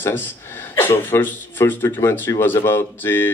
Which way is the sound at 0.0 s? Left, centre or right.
Left.